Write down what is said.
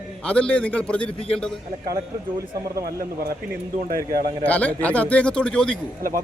അതല്ലേ നിങ്ങൾ പ്രചരിപ്പിക്കേണ്ടത്? അല്ല, കളക്ടർ ജോലി സമ്മർദ്ദമല്ലെന്ന് പറഞ്ഞാൽ പിന്നെ എന്തുകൊണ്ടായിരിക്കും അയാൾ അങ്ങനെ? അത് അദ്ദേഹത്തോട് ചോദിക്കൂ. അല്ല.